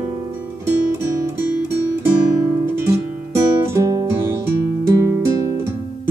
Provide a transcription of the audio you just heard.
(no speech)